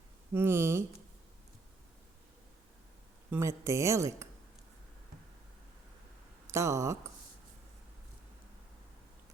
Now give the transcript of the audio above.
Ні. Метелик. Так.